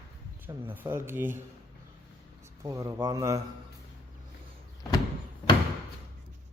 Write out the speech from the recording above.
Ciemne felgi, spolerowane.